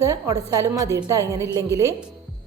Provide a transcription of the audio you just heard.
ഉടച്ചാലും മതി കേട്ടോ, ഇങ്ങനെ ഇല്ലെങ്കിൽ.